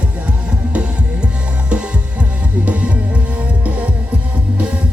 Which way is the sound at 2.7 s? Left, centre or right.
Right.